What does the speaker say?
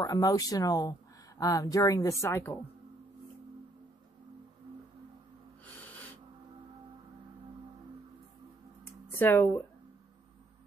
Emotional during the cycle. So